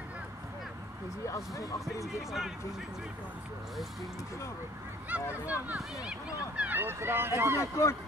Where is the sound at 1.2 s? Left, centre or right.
Left.